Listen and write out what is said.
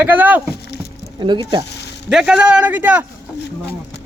দেখা যাও। এনো কিতা? দেখা যাও, এনো কিতা।